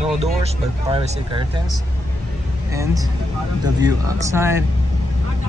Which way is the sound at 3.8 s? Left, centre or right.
Centre.